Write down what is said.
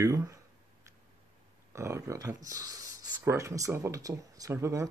Oh god, I have to scratch myself a little. Sorry for that.